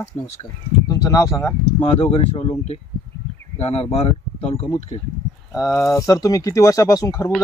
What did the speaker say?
नमस्कार. तुमचं नाव सांगा. महादेव गणेशराव लोमटे, राहणार बारड, तालुका मुदखेड. सर, तुम्ही किती वर्षापासून खरबूज?